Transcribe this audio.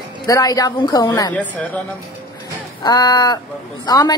Դրա իրավունքը ունեմ։ Ես հեռանամ։ Ամեն։